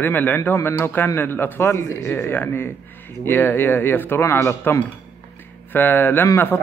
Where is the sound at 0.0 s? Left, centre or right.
Left.